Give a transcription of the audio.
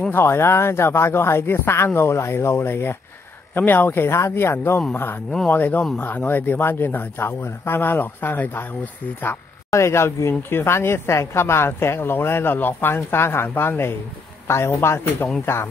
台啦，就發覺係啲山路泥路嚟嘅。咁有其他啲人都唔行，咁我哋都唔行，我哋調翻轉頭走㗎啦，翻返落山去大澳市集。我哋就沿住翻啲石級啊、石路咧，就落翻山行翻嚟大澳巴士總站。